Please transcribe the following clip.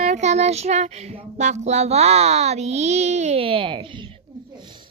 Arkadaşlar, baklava bir.